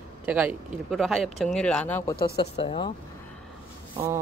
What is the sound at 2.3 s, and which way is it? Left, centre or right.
Speech, centre.